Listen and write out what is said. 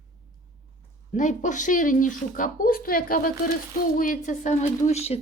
Найпоширенішу капусту, яка використовується саме дужче,